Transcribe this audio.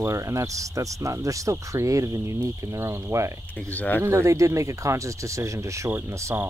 And that's not, they're still creative and unique in their own way. Exactly. Even though they did make a conscious decision to shorten the song.